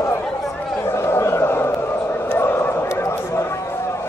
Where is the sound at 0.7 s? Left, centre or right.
Left.